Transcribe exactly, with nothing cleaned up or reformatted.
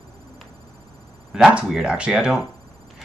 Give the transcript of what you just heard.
That's weird, actually. I don't...